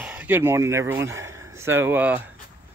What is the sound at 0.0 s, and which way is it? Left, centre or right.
Speech, centre.